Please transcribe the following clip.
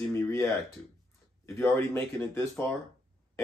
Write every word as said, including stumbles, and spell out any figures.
See me react to. If you're already making it this far,